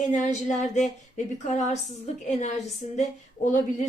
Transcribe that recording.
Enerjilerde ve bir kararsızlık enerjisinde olabilirsiniz.